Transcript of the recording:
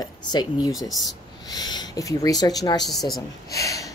Satan uses. If you research narcissism,